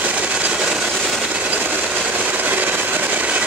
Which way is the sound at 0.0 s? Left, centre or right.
Right.